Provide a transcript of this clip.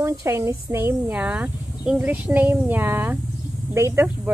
Chinese name niya, English name niya, date of birth.